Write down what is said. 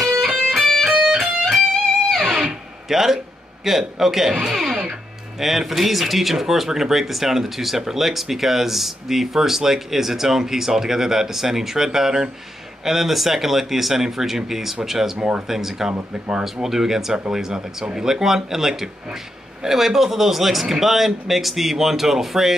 Got it? Good. Okay. And for the ease of teaching, of course, we're going to break this down into two separate licks because the first lick is its own piece altogether, that descending shred pattern. And then the second lick, the ascending Phrygian piece, which has more things in common with McMahr's, we'll do again separately as nothing. So it'll be lick one and lick two. Anyway, both of those licks combined makes the one total phrase.